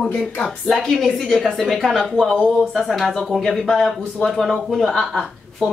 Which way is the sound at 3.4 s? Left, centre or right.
Centre.